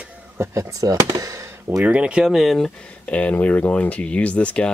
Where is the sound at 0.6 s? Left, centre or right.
Right.